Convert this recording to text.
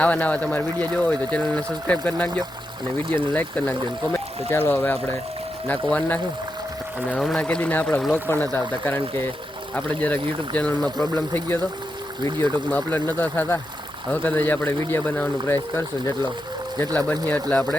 આવા નવા તમારે વિડીયો જોવો હોય તો ચેનલને સબસ્ક્રાઈબ કરી નાખજો અને વિડીયોને લાઈક કરી નાખજો અને કોમેન્ટ. તો ચાલો, હવે આપણે નાકો વાર નાખ્યું અને હમણાં કેદીને આપણા વ્લોગ પણ નતા આવતા, કારણ કે આપણે જરાક યુટ્યુબ ચેનલમાં પ્રોબ્લેમ થઈ ગયો હતો, વિડીયો ટૂંકમાં અપલોડ નહોતા થતા. હવે કદાચ આપણે વિડીયો બનાવવાનો પ્રયાસ કરશું, જેટલા બનીએ એટલા આપણે.